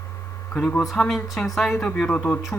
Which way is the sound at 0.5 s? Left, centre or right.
Centre.